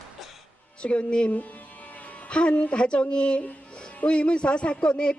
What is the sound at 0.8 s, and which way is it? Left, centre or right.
Speech, left.